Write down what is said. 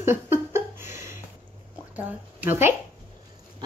Okay.